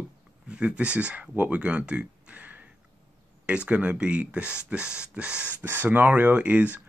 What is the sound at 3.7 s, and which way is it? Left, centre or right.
Speech, centre.